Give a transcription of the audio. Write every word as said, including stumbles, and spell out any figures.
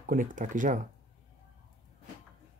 Conectar aqui já, ó.